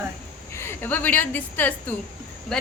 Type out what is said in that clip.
हे बघ, व्हिडिओ दिसतस तू.